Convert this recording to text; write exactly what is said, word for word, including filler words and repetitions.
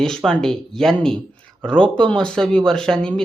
देशपांडे यांनी रौप्य महोत्सवी वर्षानिमित्त.